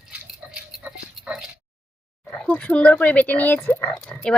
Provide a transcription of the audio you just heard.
খুব সুন্দর করে বেটে নিয়েছি। এবার।